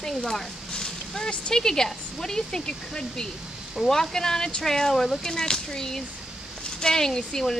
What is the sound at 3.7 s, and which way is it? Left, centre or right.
Speech, centre.